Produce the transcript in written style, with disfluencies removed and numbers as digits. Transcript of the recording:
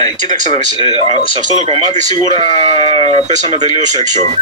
Κοίταξε, σε αυτό το κομμάτι σίγουρα πέσαμε τελείως έξω.